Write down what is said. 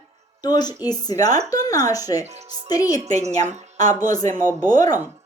Тож і свято наше стрітенням або зимобором.